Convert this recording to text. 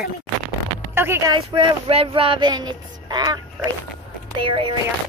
Okay, guys, we're at Red Robin. It's right there area.